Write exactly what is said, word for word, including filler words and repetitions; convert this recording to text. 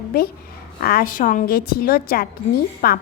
আর সঙ্গে ছিল চাটনি, পাঁপড়।